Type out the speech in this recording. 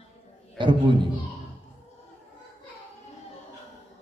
Erbuni.